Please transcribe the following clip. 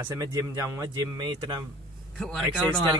ऐसे मैं जिम जाऊंगा, जिम में इतना एक्सरसाइज।